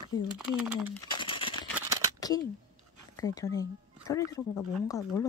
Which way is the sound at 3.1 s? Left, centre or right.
Centre.